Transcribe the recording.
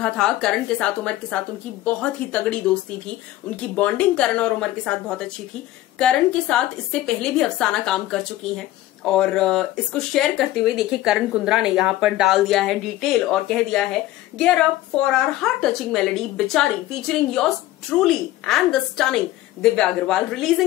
था करण के साथ, उमर के साथ उनकी बहुत ही तगड़ी दोस्ती थी, उनकी बॉन्डिंग करण और उमर के साथ बहुत अच्छी थी। करण के साथ इससे पहले भी अफसाना काम कर चुकी हैं और इसको शेयर करते हुए देखिए करण कुंद्रा ने यहाँ पर डाल दिया है डिटेल और कह दिया है, gear up for our heart touching melody Bechari featuring yours truly and the stunning Divya Agarwal, releasing.